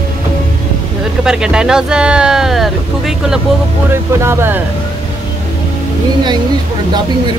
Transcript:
இருக்கு பாருங்க டைனோசர். குகைக்குள்ள போக போறோம் இப்போ நாம. நீங்க இங்கிலீஷ் படம் டப்பிங் மாதிரி.